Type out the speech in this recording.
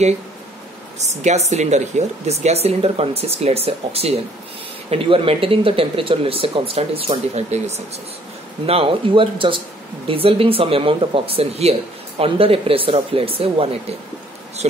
A gas cylinder here. This gas cylinder consists, let's say, oxygen, and you are maintaining the temperature, let's say constant is 25 degrees Celsius. Now you are just dissolving some amount of oxygen here under a pressure of, let's say, 1 atm. So